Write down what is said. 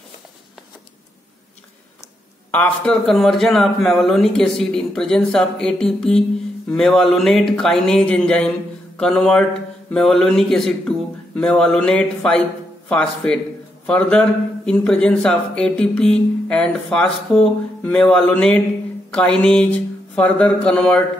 After conversion of mevalonic acid in presence of ATP, mevalonate kinase enzyme convert mevalonic acid to mevalonate 5-phosphate. Further, in presence of ATP and phosphomevalonate kinase further convert